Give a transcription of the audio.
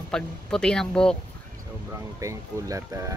Pagputi ng buhok. Sobrang thankful at